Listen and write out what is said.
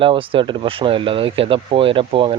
കാലാവസ്ഥയായിട്ടൊരു പ്രശ്നമില്ല. അതായത് കിതപ്പോ എരപ്പോ അങ്ങനെ.